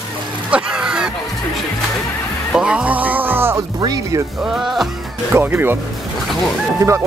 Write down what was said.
That was too cheesy, mate. Oh, that was brilliant. Go on, give me one. Come on. Give me like